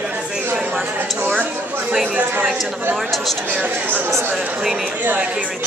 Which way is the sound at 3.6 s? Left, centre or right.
Right.